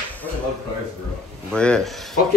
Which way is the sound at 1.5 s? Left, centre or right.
Centre.